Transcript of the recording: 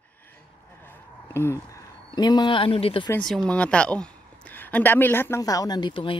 May mga ano dito, friends, yung mga tao. Ang dami, lahat ng tao nandito ngayon.